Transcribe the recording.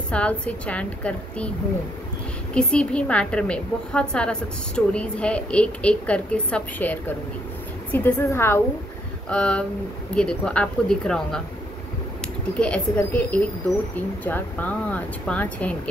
साल से चैंट करती हूँ। किसी भी मैटर में बहुत सारा सक्सेस स्टोरीज है, एक एक करके सब शेयर करूँगी। See this is how, ये देखो आपको दिख रहा होगा, ठीक है, ऐसे करके 1 2 3 4 5 5 है इनके।